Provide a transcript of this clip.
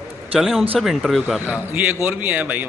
चलें, उनसे भी इंटरव्यू कर लें। हाँ, ये एक और भी हैं भाई।